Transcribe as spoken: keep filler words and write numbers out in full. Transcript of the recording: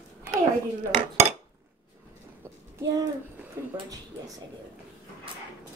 Hey, I do not. Yeah, pretty much. Yes, I do.